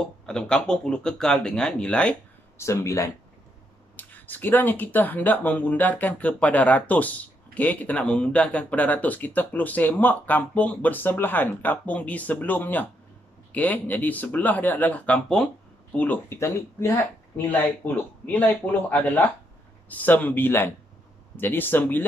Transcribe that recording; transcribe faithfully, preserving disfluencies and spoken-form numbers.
Atau kampung puluh kekal dengan nilai sembilan. Sekiranya kita hendak membundarkan kepada ratus, okey, kita nak membundarkan kepada ratus, kita perlu semak kampung bersebelahan, kampung di sebelumnya. Okey, jadi sebelah dia adalah kampung puluh. Kita lihat nilai puluh. Nilai puluh adalah sembilan. Jadi sembilan.